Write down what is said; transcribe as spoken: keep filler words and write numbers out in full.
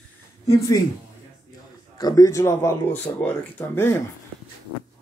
Enfim, acabei de lavar a louça agora aqui também, ó.